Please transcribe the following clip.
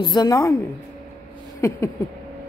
За нами.